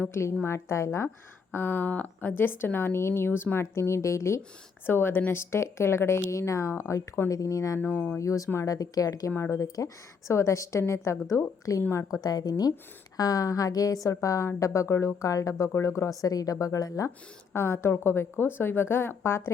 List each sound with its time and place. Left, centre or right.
0.1 s a woman's voice: left
1.5 s a woman's voice: left
4.9 s a woman's voice: left
7.3 s a woman's voice: left
7.8 s a woman's voice: left
8.2 s a woman's voice: left
8.6 s speech: left
9.4 s a woman's voice: left
12.2 s a woman's voice: left
15.7 s a woman's voice: left
17.5 s a woman's voice: left